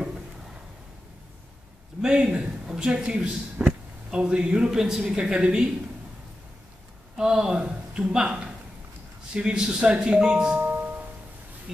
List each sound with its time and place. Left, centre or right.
2.0 s speech: centre
7.2 s speech: centre
10.6 s music: right